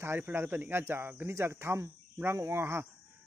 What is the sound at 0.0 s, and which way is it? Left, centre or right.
Speech, right.